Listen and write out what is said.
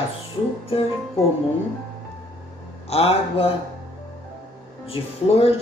Açúcar comum, água de flor.